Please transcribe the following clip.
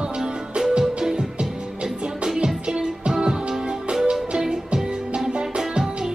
4, 3, it's your GPS giving 4, 3. Matter of fact, I only.